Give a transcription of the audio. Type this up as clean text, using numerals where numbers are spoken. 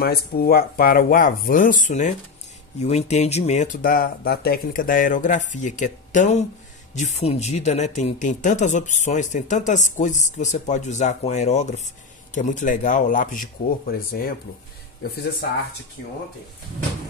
Mais para o avanço, né, e o entendimento da técnica da aerografia, que é tão difundida, né? Tem tantas opções, tem tantas coisas que você pode usar com aerógrafo, que é muito legal, lápis de cor, por exemplo. Eu fiz essa arte aqui ontem.